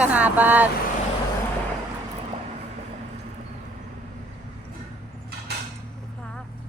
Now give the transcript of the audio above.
5 บาท ลูกค้า